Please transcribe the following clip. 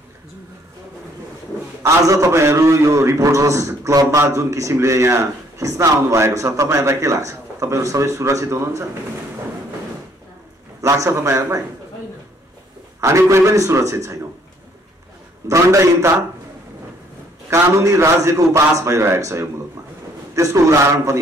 आज तपाईँहरू यो रिपोर्टर्स क्लबमा जुन किसिमले यहाँ खिच्न आउनु भएको छ, तपाईँहरूलाई के लाग्छ? तपाईँहरू सबै सुरक्षित हुनुहुन्छ लाग्छ तपाईँहरूलाई? हामी कोही पनि सुरक्षित छैनौँ। दण्डहीनता, कानुनी राज्यको उपहास भइरहेको छ यो मुलुकमा। त्यसको उदाहरण पनि।